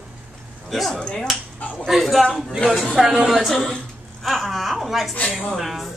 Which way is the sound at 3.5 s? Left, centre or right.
Centre.